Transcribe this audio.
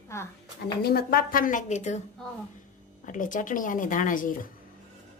અને નિમક બાફામાં નાખી દીધું. એટલે ચટણી અને ધાણા જીરું.